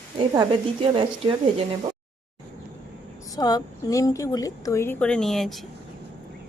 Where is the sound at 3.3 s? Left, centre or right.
Centre.